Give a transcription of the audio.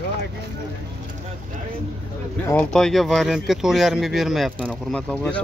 6 oyga variantga 4,5 ga bermayapti mana, hurmatli obunachilar.